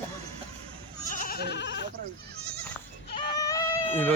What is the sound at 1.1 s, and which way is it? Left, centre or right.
Goat, left.